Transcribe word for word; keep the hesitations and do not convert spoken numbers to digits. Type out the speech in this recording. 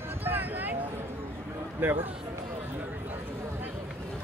Legur.